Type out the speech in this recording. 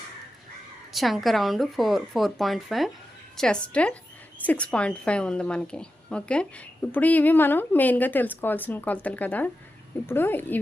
చంక round 4.5, chest 6.5 ఉంది మనకి. ఓకే, ఇప్పుడు ఇవి మనం మెయిన్గా తెలుసుకోవాల్సిన కొలతలు కదా. ఇప్పుడు.